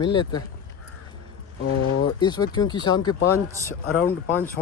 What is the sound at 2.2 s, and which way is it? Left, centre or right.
Speech, centre.